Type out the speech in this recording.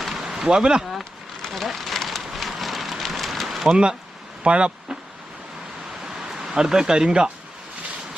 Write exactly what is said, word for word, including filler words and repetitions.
കുഴപ്പമില്ല. ഒന്ന് പഴം, അടുത്ത കരിങ്ക.